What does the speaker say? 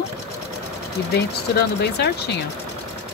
E vem costurando bem certinho.